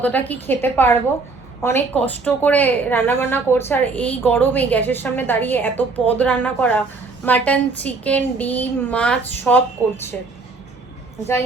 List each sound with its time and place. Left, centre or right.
0.0 s a woman's voice: centre